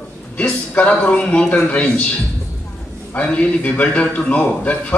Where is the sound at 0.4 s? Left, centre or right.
Left.